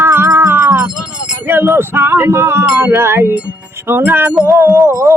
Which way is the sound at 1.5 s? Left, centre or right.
Right.